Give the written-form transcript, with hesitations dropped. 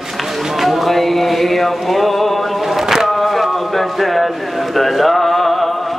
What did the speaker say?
مغيب كابد البلاء.